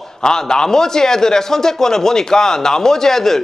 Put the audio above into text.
아, 나머지 애들의 선택권을 보니까 나머지 애들.